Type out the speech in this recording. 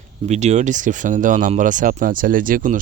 Video ডিসক্রিপশনে দেওয়া number আছে, আপনারা চাইলে যে কোনো।